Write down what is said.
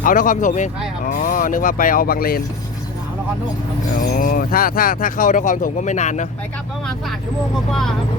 เอานครปฐมเอง ใช่ครับ อ๋อ นึกว่าไปเอาบางเลน เอานครปฐมครับ อ๋อ ถ้าเข้านครปฐมก็ไม่นานเนาะ ไปกลับประมาณ3 ชั่วโมงกว่าๆครับ